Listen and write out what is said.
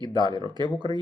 І далі роки в Україні.